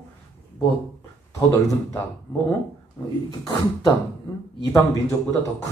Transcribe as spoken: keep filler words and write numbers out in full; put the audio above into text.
뭐 더 넓은 땅, 뭐 어? 이렇게 큰 땅, 응? 이방 민족보다 더 큰.